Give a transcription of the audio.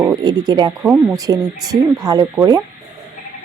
এদিকে দেখো মুছে নিচ্ছি ভালো করে।